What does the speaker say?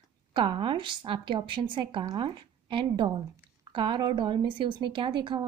Cars, आपके options है car and doll. Car और डॉल में से उसने क्या देखा?